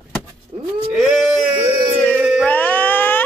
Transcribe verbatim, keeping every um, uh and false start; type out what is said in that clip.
Ooh. Yeah.